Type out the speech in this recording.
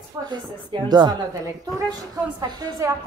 Poate să stea în sala de lectură și conspecteze acolo.